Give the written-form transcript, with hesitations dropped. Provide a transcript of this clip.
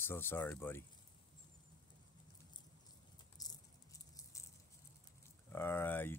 So sorry, buddy. All right, you.